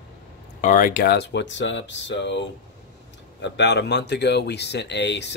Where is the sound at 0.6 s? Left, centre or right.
Left.